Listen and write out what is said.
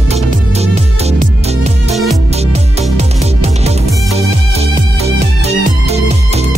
(no speech)